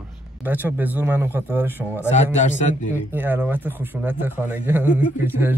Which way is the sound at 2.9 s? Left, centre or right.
Centre.